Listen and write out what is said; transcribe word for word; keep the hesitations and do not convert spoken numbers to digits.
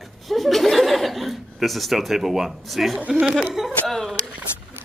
This is still table one, see? Oh.